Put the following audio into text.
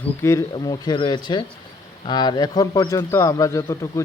ঝুঁকির মুখে রয়েছে। আর এখন পর্যন্ত আমরা যতটুকু